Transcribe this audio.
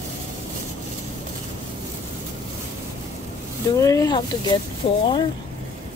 Do we really have to get four?